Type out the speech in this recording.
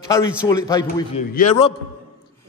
Carry toilet paper with you. Yeah, Rob?